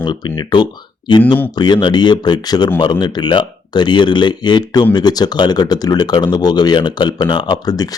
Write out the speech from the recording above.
പിന്നിട്ടു. ഇന്നും പ്രിയ നടിയെ പ്രേക്ഷകർ മറന്നിട്ടില്ല. കരിയറിലെ ഏറ്റവും മികച്ച കാലഘട്ടത്തിലൂടെ കടന്നുപോകവെയാണ് കൽപ്പന.